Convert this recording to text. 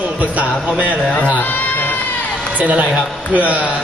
ปรึกษาพ่อแม่แล้ว ฮะ นะ เซ็นอะไรครับ เพื่อ